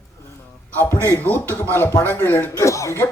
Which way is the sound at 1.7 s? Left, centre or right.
Left.